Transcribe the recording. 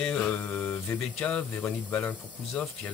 VBK, Véronique Balin-Kourkouzov, qui elle